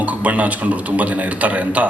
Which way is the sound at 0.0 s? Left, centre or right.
Right.